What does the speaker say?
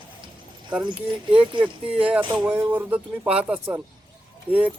कारण की एक व्यक्ती हे आता वयोवृद्ध तुम्ही पाहत असाल, एक.